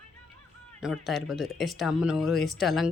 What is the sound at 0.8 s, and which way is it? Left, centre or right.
Speech, centre.